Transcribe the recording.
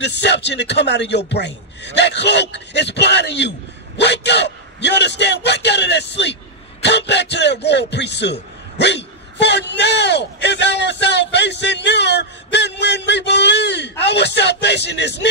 Deception to come out of your brain. That cloak is blinding you. Wake up. You understand? Wake out of that sleep. Come back to that royal priesthood. Read. For now is our salvation nearer than when we believed. Our salvation is near.